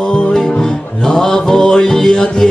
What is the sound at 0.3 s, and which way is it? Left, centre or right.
Music, centre.